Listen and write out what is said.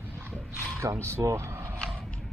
Gone slow.